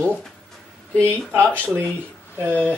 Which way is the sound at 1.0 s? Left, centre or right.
Right.